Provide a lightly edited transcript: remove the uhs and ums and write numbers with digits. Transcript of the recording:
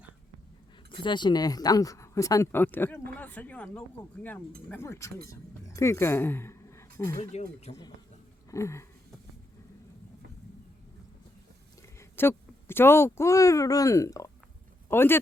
부자시네. 땅 산. 그래 문화서지만 놓고 그냥 매물 청사. 그러니까. 그걸 지금 전부 봤다. 저 꿀은 언제?